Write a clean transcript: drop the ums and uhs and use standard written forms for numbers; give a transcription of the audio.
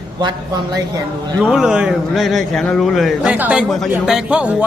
วัดความไล่แขนดู รู้เลยไล่แขนแล้วรู้เลย แตก มวยเขาจะรู้ แตกเพราะหัว